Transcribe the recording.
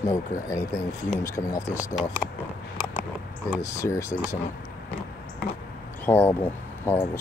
Smoke or anything, fumes coming off this stuff. It is seriously some horrible, horrible.